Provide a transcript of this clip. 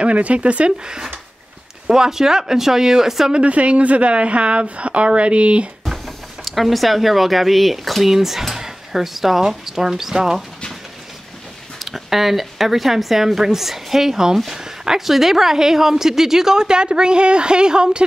I'm going to take this in, wash it up, and show you some of the things that I have already. I'm just out here while Gabby cleans her stall, Storm stall. And every time Sam brings hay home, actually they brought hay home to, did you go with Dad to bring hay home today?